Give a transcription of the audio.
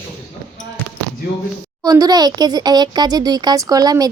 বন্ধুরা, এক কাজে দুই কাজ করলাম।